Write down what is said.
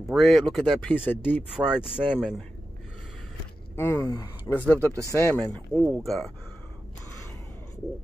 Bread. Look at that piece of deep fried salmon. Let's lift up the salmon. Oh, God.